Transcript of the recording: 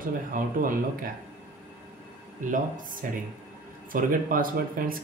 So how to unlock app lock setting, forget password friends.